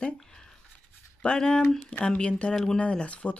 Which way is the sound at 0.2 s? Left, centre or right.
Centre.